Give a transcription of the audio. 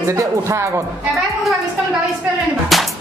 যেতিয়া উঠা আগত। এবাৰ ফোন কৰিবা, মিছ কল দিবা, স্প্ৰে লৈ আনিবা।